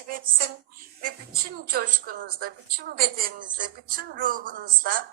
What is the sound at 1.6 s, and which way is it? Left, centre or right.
Speech, right.